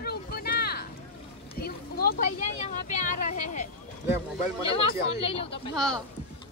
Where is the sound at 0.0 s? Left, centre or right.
Left.